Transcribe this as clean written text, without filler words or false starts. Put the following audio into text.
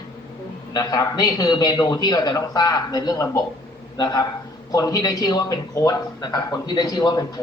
นะครับ นี่คือเมนูที่เราจะต้องทราบในเรื่องระบบนะครับ คนที่ได้ชื่อว่าเป็นโค้ชนะครับ คนที่ได้ชื่อว่าเป็นโค้ช